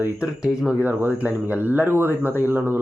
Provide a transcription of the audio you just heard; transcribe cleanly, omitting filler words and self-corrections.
ಇದ್ರ ಸ್ಟೇಜ್ ಮ್ಯಾಗ ಇದಾರೆ, ಗೊತ್ತೈತಿಲ್ಲ ನಿಮ್ಗೆ ಎಲ್ಲರಿಗೂ ಗೊತ್ತೈತಿ. ಮತ್ತೆ ಇಲ್ಲ ಅನ್ನೋದಿಲ್ಲ.